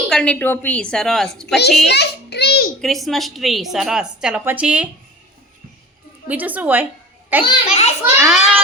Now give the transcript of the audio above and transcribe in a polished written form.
કલરની ટોપી, સરસ. પછી? ક્રિસમસ ટ્રી, સરસ. ચલો, પછી બીજું શું હોય કંઈક? હા.